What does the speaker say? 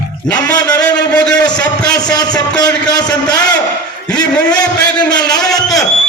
ನಮ್ಮ ನರೇಂದ್ರ ಮೋದಿ ಅವರು ಸಬ್ಕಾ ಸಾಥ್ ಸಬ್ಕಾ ವಿಕಾಸ್ ಅಂತ ಈ 35ರಿಂದ 40.